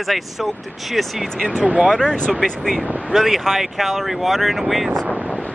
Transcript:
I soaked chia seeds into water, so basically really high calorie water in a way. It's